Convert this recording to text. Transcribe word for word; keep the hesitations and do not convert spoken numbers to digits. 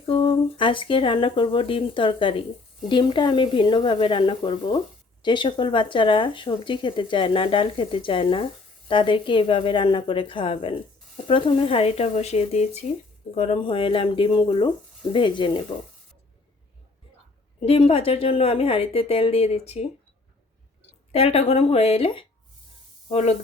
আজকে রান্না করব ডিম তরকারি। ডিমটা আমি ভিন্নভাবে রান্না করব। যে সকল বাচ্চারা সবজি খেতে চায় না, ডাল খেতে চায় না, তাদেরকে এভাবে রান্না করে খাওয়াবেন। প্রথমে হাঁড়িটা বসিয়ে দিয়েছি, গরম হয়ে এলে আমি ডিমগুলো ভেজে নেব। ডিম ভাজার জন্য আমি হাঁড়িতে তেল দিয়ে দিচ্ছি। তেলটা গরম হয়ে এলে হলুদ।